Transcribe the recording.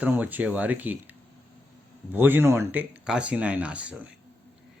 వచ్చేవారికి భోజనం అంటే కాశీనాయన ఆశ్రమమే.